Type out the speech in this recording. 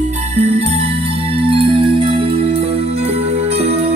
(no speech)